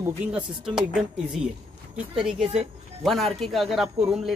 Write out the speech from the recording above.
Booking का system एकदम easy है। किस तरीके से 1 RK का अगर आपको रूम लेना।